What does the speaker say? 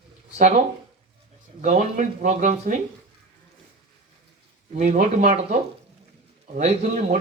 సగం గవర్నమెంట్ ప్రోగ్రామ్స్ని మీ నోటి మాటతో రైతుల్ని.